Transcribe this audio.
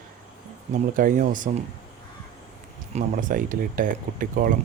നമ്മൾ കഴിഞ്ഞ ദിവസം നമ്മുടെ സൈറ്റിലിട്ട കുട്ടിക്കോളം.